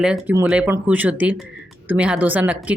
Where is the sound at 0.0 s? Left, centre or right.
Centre.